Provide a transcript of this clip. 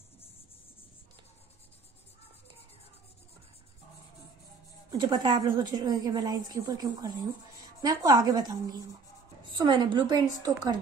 मुझे पता है आप लोग सोच रहे होंगे कि मैं लाइंस के ऊपर क्यों कर रही हूँ, मैं आपको आगे बताऊंगी वो। सो मैंने ब्लू पेंट्स तो कर।